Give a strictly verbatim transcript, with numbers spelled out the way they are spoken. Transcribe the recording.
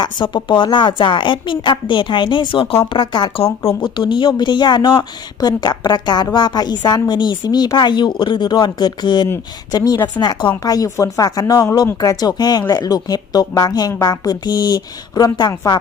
สปปลาวจ้าแอดมินอัปเดตให้ในส่วนของประกาศของกรมอุตุนิยมวิทยาเนาะเพิ่นกับประกาศว่าภาคอีสานมื้อนี้สิมีพายุฤดูร้อนเกิดขึ้น จะมีลักษณะของพายุฝนฟ้าคะนองลมกระโชกแห้งและลูกเห็บตกบางแห่งบางพื้นที่ รวมทั้งฟ้า